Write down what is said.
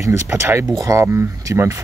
Parteibuch haben, die man